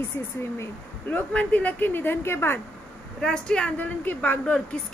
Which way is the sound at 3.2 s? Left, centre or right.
Centre.